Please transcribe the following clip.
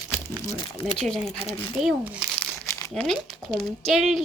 며칠 전에 받았는데요. 이거는 곰 젤리.